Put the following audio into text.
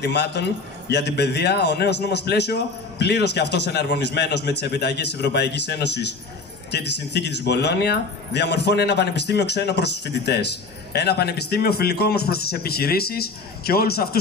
Για την παιδεία, ο νέος νόμος πλαίσιο, πλήρως και αυτός εναρμονισμένος με τις επιταγές της Ευρωπαϊκής Ένωσης και τη συνθήκη της Μπολόνια, διαμορφώνει ένα πανεπιστήμιο ξένο προς τους φοιτητές. Ένα πανεπιστήμιο φιλικό όμως προς τις επιχειρήσεις και όλους αυτούς.